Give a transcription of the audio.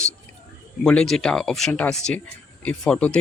বলে যেটা অপশানটা আসছে এই ফটোতে।